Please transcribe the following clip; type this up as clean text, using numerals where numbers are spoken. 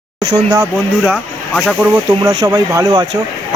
সন্ধ্যা বন্ধুরা, আশা করব তোমরা সবাই ভালো আছো।